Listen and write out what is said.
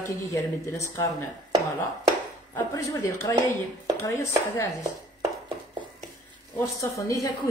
Akkagi gar medden, as-qqaren, voilà. Après, zwir di leqraya-yim. Leqraya ṣṣeḥḥa taɛzizt. Ur tettafeḍ ni takud.